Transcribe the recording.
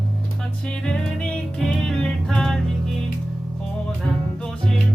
거칠은 이 길을 달리기 고난도.